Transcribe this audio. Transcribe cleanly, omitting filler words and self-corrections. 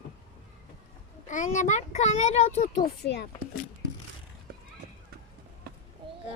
Anne bak, kamera tutusu yaptım.